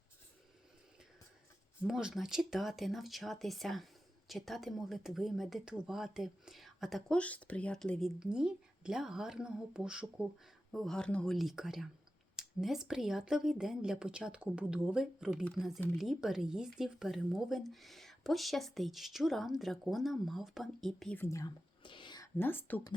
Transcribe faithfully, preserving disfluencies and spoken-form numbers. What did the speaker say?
Можна читати, навчатися, читати молитви, медитувати, а також сприятливі дні для гарного пошуку гарного лікаря. Несприятливий день для початку будови, робіт на землі, переїздів, перемовин. Пощастить щурам, драконам, мавпам і півням. Наступне.